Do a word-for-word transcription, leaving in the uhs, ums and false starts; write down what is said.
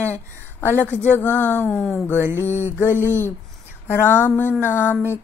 अलख जगाऊं गली गली, राम नाम।